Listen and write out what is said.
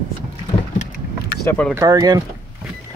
Step out of the car again.